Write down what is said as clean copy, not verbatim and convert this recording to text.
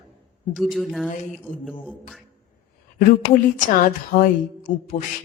দুজনাই উন্মুখ, রূপলি চাঁদ হয় উপসী।